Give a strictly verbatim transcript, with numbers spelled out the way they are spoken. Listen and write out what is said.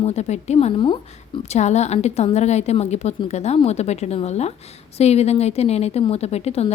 మూత పెట్టి మనము చాలా అంటే తొందరగా అయితే మగ్గిపోతుంది కదా మూత పెట్టడం వల్ల. సో ఈ విధంగా అయితే నేనైతే మూత పెట్టి తొందరగా.